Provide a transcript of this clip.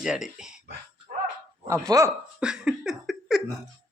ചാടി. അപ്പോ. എന്നാ.